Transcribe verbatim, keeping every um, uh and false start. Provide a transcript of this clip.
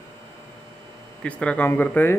किस तरह काम करता है ये।